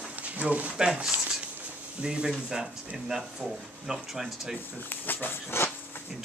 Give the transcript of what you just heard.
You're best leaving that in that form, not trying to take the fraction into